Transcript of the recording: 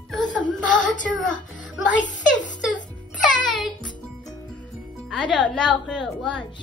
It was a murderer. My sister's dead. I don't know who it was.